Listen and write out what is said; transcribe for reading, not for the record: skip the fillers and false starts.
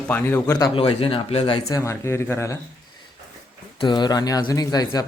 पाणी लवकर तापलं पाहिजे ना, आपल्याला जायचं आहे मार्केरी करायला. तर आणि अजून एक जायचं आहे.